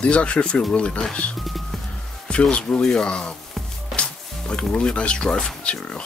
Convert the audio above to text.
These actually feel really nice. Feels really like a really nice dry fit material.